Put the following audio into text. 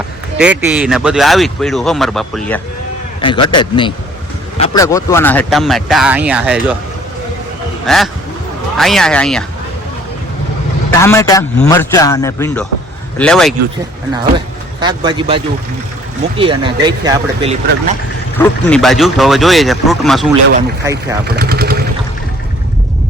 ટેટી ને બધું આવી જ પડ્યું હો મારા બાપુલિયા, કઈ ઘટે જ નહીં. આપણે ગોતવાના હે ટમેટા. અહીંયા હે જો, હે અહીંયા હે, અહીંયા ટામેટા, મરચા અને ભીંડો લેવાઈ ગયું છે. અને હવે શાકભાજી બાજુ મૂકી અને ગઈ છે આપણે પેલી પ્રજ્ઞા ફ્રૂટની બાજુ. તો હવે જોઈએ છે ફ્રૂટમાં શું લેવાનું થાય છે આપણે.